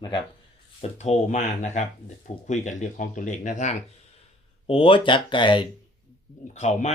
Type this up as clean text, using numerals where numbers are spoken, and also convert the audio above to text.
นะครับเพิ่นโทรมานะครับพูดคุยกันเรื่องของตัวเลขแนวทาง โอ้ยจากไก่ เข้ามา